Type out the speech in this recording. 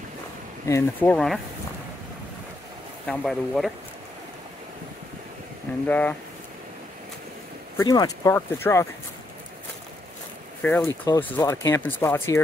In the 4Runner, down by the water. And pretty much parked the truck fairly close. There's a lot of camping spots here.